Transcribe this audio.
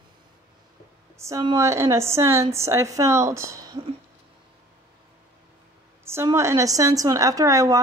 Somewhat in a sense, I felt somewhat in a sense when after I